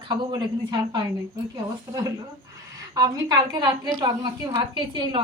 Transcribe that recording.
খাবো বলে, কিন্তু ঝাল পাই নাই। ওর কি অবস্থাটা হলো। আমি কালকে রাত্রে টক মাখিয়ে ভাত খেয়েছি এই।